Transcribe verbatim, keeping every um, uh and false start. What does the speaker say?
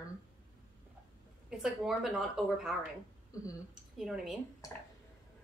It's like warm but not overpowering. Mm-hmm. You know what I mean?